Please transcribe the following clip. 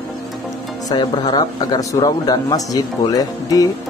Saya berharap agar surau dan masjid boleh di.